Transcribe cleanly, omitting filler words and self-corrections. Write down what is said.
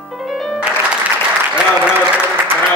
Bravo, bravo, bravo.